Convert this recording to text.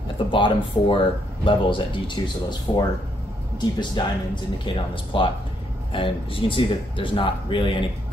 At the bottom four levels at D2, so those four deepest diamonds indicated on this plot. And as you can see that there's not really any